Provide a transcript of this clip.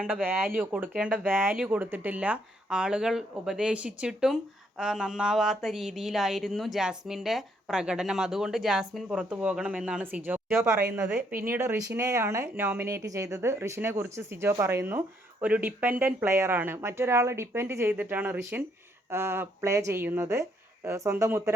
Value കൊടുക്കേണ്ട value കൊടുത്തിട്ടില്ല. ആളുകൾ ഉപദേശിച്ചിട്ടും നന്നാവാത്ത രീതിയിലായിരുന്നു ജാസ്മിന്റെ പ്രകടനം. അതുകൊണ്ട് ജാസ്മിൻ പുറത്തു പോകണമെന്നാണ് സിജോ പറയുന്നത്. പിന്നീട് ഋഷിനെയാണ് നോമിനേറ്റ് ചെയ്തത്. ഋഷിനെ കുറിച്ച് സിജോ പറയുന്നു, ഒരു ഡിപ്പെൻഡൻറ്റ് പ്ലെയറാണ്, മറ്റൊരാളെ ഡിപ്പെൻഡ് ചെയ്തിട്ടാണ് ഋഷിൻ പ്ലേ ചെയ്യുന്നത്. സ്വന്തം.